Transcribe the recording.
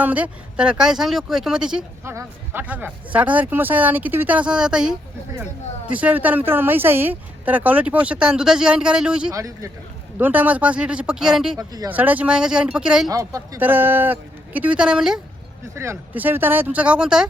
मध्ये तर काय सांगली हो किंमत त्याची? 60,000. 60,000 किंमत सांगा. आणि किती वितान असणार आता ही? तिसऱ्या वितान मित्रांनो म्हैस आहे ही. तर क्वालिटी पाहू शकता. आणि दुधाची गॅरंटी करायला होईची? 2.5 लिटर. दोन टायमाच 5 लिटरची पक्की गॅरंटी. पक्की guarantee. सडाची मायांगाची गॅरंटी पक्की राहील. हो, पक्की. तर किती वितान आहे म्हणजे? तिसऱ्या. तिसऱ्या वितान आहे. तुमचं गाव कोणतं आहे?